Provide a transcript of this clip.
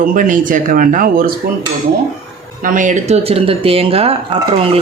ரொம்ப நெய் சேர்க்க வேண்டாம், ஒரு ஸ்பூன் போதும். நம்ம எடுத்து வச்சுருந்த தேங்காய், அப்புறம் உங்களுக்கு.